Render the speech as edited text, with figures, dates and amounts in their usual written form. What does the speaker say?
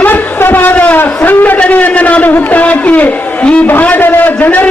ಸಮರ್ಥವಾದ ಸಂಘಟನೆಯನ್ನು ನಾನು ಹುಟ್ಟುಹಾಕಿ ಈ ಭಾಗದ ಜನರಿಗೆ.